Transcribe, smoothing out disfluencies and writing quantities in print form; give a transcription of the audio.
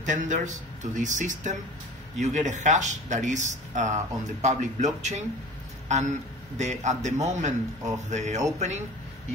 Tenders to this system. You get a hash that is on the public blockchain, and at the moment of the opening,